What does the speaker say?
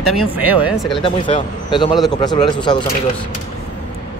Bien feo, ¿eh? Se calienta muy feo. Es lo malo de comprar celulares usados, amigos.